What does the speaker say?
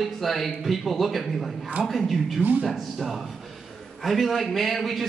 It's like people look at me like, how can you do that stuff? I'd be like, man, we just